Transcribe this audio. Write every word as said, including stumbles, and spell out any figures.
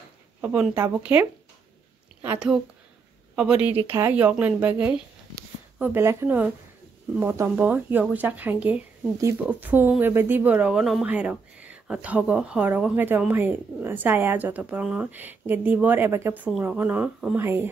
Oboni tabuk khe athuk obo ri rikha yoknani bagui o belai kheno motom bo yogui chakha hingke phung eba dibor rogo no omo hai rok thogo hor rogo hingke omo hai chaya joto borok no hingke dibor eba khe phung rogo no omo hai.